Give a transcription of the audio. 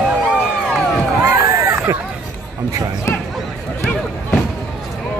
I'm trying.